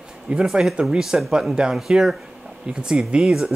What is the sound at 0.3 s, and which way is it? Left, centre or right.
Speech, centre.